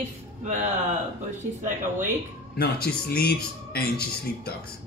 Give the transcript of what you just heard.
But she's like awake? No, she sleeps and she sleep talks.